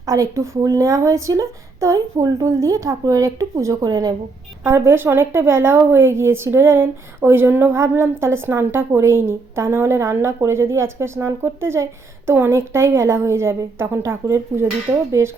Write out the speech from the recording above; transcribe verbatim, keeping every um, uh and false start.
আর একটু ফুল নেওয়া হয়েছিল, তো ওই ফুল টুল দিয়ে ঠাকুরের একটু পুজো করে নেব। আর বেশ অনেকটা বেলাও হয়ে গিয়েছিল জানেন, ওই জন্য ভাবলাম তাহলে স্নানটা করেই নিই, তা নাহলে রান্না করে যদি আজকে স্নান করতে যাই তো অনেকটাই বেলা হয়ে যাবে, তখন ঠাকুরের পুজো দিতেও বেশ।